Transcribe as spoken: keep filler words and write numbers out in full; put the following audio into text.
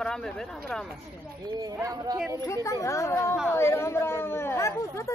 राम बेबे, राम राम। राम राम राम राम राम राम।